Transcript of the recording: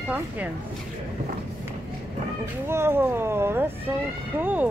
Pumpkins. Whoa, that's so cool.